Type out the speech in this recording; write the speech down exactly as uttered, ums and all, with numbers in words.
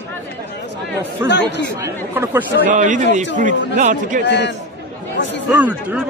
Well, food, obviously. What kind of question is that? No, you didn't eat food. No, to get to this. Food, dude.